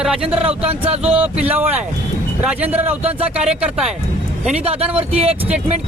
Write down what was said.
राजेंद्र राऊतांचा जो पिल्लावळ आहे, राजेंद्र राऊतांचा कार्यकर्ता आहे, यांनी दादांवरती एक स्टेटमेंट.